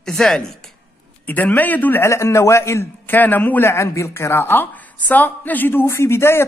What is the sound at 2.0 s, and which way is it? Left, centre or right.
Speech, left.